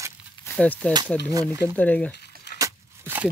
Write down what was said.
आहिस्ता आहिस्ता धुआं निकलता रहेगा। उसके।